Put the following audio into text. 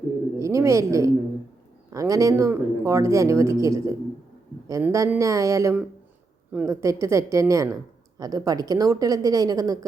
ഇനി മേലിൽ അങ്ങനെയൊന്നും കോടതി അനുവദിക്കരുത്. എന്തന്നെ ആയാലും തെറ്റ് തെറ്റ് തന്നെയാണ്. അത് പഠിക്കുന്ന കുട്ടികൾ എന്തിനാണ് അതിനൊക്കെ നിൽക്കുന്നത്?